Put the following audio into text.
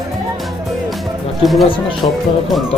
রাকিবুল হাসানের স্বপ্ন এখন তার।